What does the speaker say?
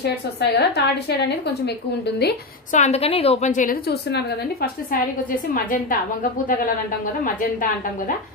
Shades వస్తాయి కదా, third shade అనేది కొంచెం ఎక్కువ ఉంటుంది. సో అందుకని ఇది ఓపెన్ చేయలేదు. చూస్తున్నారు కదండి, ఫస్ట్ శారీకి వచ్చేసి మజంతా, వంగపూత కలర్ అంటాం కదా, మజంతా అంటాం కదా.